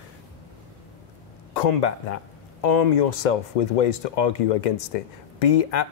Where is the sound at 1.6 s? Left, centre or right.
Left.